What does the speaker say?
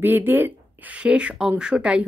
বেদের শেষ অংশটাই।